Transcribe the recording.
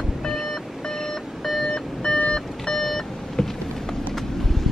(no speech)